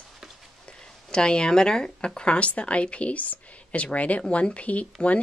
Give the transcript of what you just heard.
Diameter across the eyepiece is right at 1